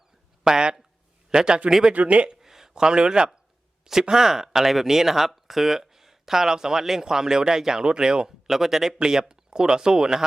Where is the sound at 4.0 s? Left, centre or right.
Centre.